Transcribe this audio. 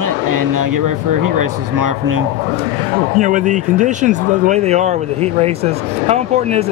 And get ready for heat races tomorrow afternoon. You know, with the conditions the way they are with the heat races, how important is